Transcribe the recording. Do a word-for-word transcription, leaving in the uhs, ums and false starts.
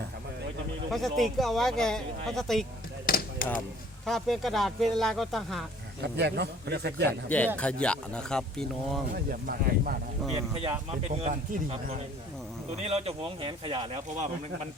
โดยจะมีลุง พลาสติกก็เอาไว้แก่พลาสติก ครับ ถ้าเป็นกระดาษเป็นอะไรก็ต่างหาก คัดแยกเนาะเรียกคัดแยกนะครับ แยกขยะนะครับ พี่น้อง เยี่ยมมากเยี่ยมมากนะ เปลี่ยนขยะมาเป็นเงิน เป็นโครงการที่ดี ครับตัวนี้ตัวนี้เราจะหวงแหนขยะแล้วเพราะว่ามันมัน